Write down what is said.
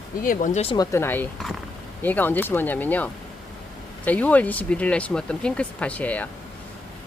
이게 먼저 심었던 아이. 얘가 언제 심었냐면요. 자, 6월 21일 날 심었던 핑크스팟이에요.